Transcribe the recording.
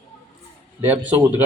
लॅबचं उद्घाटन.